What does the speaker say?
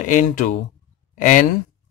Into n.